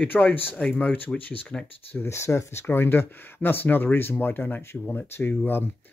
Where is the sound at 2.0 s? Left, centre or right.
Left.